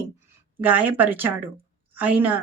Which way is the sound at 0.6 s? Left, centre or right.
Centre.